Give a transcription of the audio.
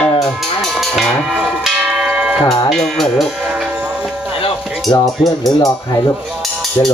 อ ขาลงเหรอลูก รอเพื่อนหรือรอใครลูกจะ